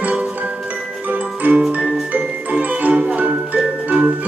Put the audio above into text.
(no speech)